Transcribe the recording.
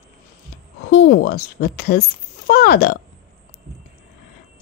who was with his father.